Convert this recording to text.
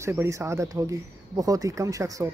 से बड़ी सआदत होगी। बहुत ही कम शख्स।